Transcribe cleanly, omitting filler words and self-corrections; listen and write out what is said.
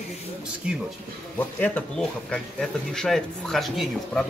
Скинуть. Вот это плохо, это мешает вхождению в продукт.